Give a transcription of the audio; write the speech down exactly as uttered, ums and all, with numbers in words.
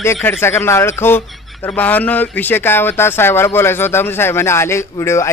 ते खडसाकर नारळ खाऊ. तर भावांनो, विषय काय होता, साहेबाला बोलायचा होता, म्हणजे साहेबांनी आले व्हिडिओ.